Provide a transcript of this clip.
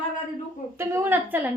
तुम्ही उन्हात चला.